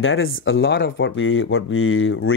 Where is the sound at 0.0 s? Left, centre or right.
Left.